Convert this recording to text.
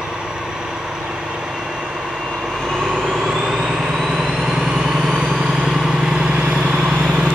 (no speech)